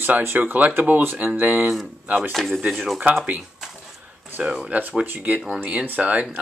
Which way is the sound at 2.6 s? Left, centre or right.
Centre.